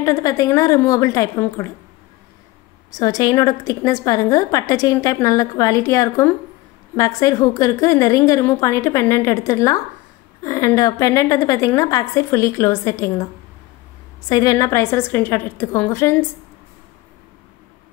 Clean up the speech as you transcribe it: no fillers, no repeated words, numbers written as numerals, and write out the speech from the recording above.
வந்து பார்த்தீங்கன்னா ரிமூவபிள் டைப்பும் கூட. ஸோ செயினோட திக்னஸ் பாருங்கள், பட்டை செயின் டைப் நல்ல குவாலிட்டியாக இருக்கும். Back side hook இருக்குது. இந்த ரிங்கை ரிமூவ் பண்ணிவிட்டு பெண்டன்ட் எடுத்துடலாம். அண்ட் பெண்டன்ட் வந்து பார்த்திங்கன்னா back side fully close setting தான். ஸோ இது என்ன ப்ரைஸோட ஸ்க்ரீன்ஷாட் எடுத்துக்கோங்க ஃப்ரெண்ட்ஸ்.